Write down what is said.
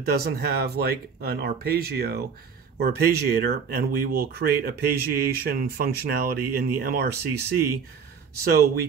It doesn't have like an arpeggio or arpeggiator, and we will create arpeggiation functionality in the MRCC so we